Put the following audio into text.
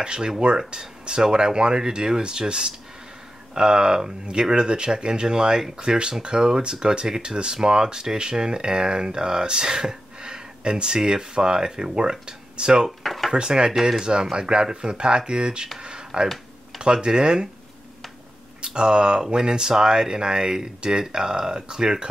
Actually worked. So what I wanted to do is just get rid of the check engine light, clear some codes, go take it to the Smog station and see if it worked. So first thing I did is I grabbed it from the package, I plugged it in, went inside, and I did clear